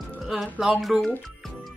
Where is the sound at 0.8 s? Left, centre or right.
Centre.